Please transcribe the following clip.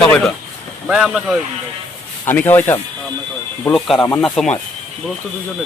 খাওয়াইবা? ভাই, আমরা খাওয়াই ভাই। আমি খাওয়াইতাম? আমরা খাওয়াই। ব্লক কার, আমার না তোমার? ব্লক তো দুজনের।